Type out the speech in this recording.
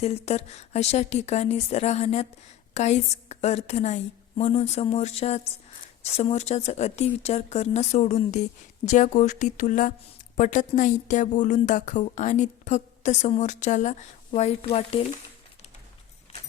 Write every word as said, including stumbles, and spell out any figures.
तर अशा ठिकाणी राहण्यात काहीच अर्थ नाही. म्हणून समोरच्याच समोरच्याचा अतिविचार करणं सोडून दे. ज्या गोष्टी तुला पटत नाही त्या बोलून दाखव आणि फक्त समोरच्याला वाईट वाटेल.